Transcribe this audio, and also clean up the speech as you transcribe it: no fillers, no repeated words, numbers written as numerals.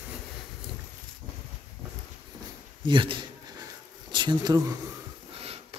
Iată, centru.